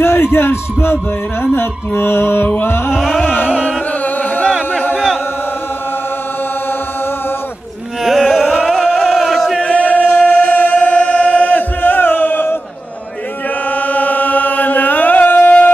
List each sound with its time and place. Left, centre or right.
0.0 s speech: left
1.6 s music: left
2.4 s music: left
4.9 s chant: centre
8.0 s a sound: centre
9.6 s singing: left
13.7 s chant: left